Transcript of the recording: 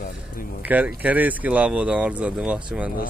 Корейский Labodan arzon demoqchiman.